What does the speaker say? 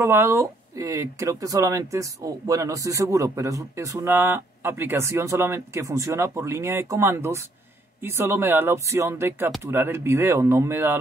Probado, creo que solamente es, bueno, no estoy seguro, pero es una aplicación solamente que funciona por línea de comandos y solo me da la opción de capturar el video, no me da